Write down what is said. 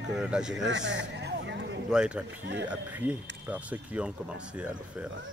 Que la jeunesse doit être appuyée par ceux qui ont commencé à le faire.